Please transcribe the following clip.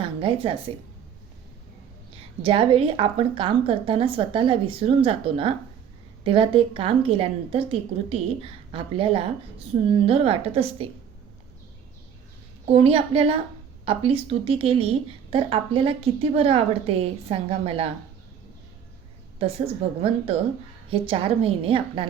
सांगायचं असेल. ज्यावेळी आपण काम करताना स्वतःला विसरून जातो ना, तेव्हा ते काम केल्यानंतर ती कृती आपल्याला सुंदर वाटत असते. कोणी आपल्याला आपली स्तुती केली तर आपल्याला किती बरं आवडते सांगा मला. तसंच भगवंत हे 4 महिने आपणाला.